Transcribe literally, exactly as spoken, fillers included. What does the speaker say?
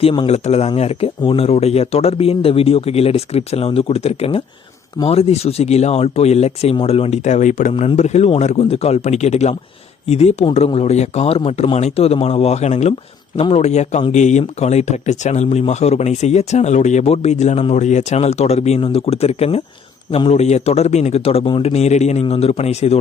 சத்தியமங்கலத்தில் தாங்க இருக்குது. ஓனருடைய தொடர்பு எண் இந்த வீடியோக்கு கீழே டிஸ்கிரிப்ஷனில் வந்து கொடுத்துருக்கேங்க. மாருதி சுசுகியில் ஆல்டோ எல்எக்ஸ்ஐ மாடல் வண்டி தேவைப்படும் நண்பர்கள் ஓனருக்கு வந்து கால் பண்ணி கேட்டுக்கலாம். இதே போன்று உங்களுடைய கார் மற்றும் அனைத்து விதமான வாகனங்களும் நம்மளுடைய காங்கேயம் காலை டிராக்டர் சேனல் மூலியமாக விற்பனை செய்ய சேனலுடைய அபவுட் பேஜில் நம்மளுடைய சேனல் தொடர்பு எண் வந்து கொடுத்துருக்கேங்க. நம்மளுடைய தொடர்பு எண்ணுக்கு தொடர்பு கொண்டு நேரடியாக நீங்கள் வந்து விற்பனை செய்து.